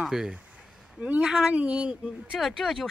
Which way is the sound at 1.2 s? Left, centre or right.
Centre.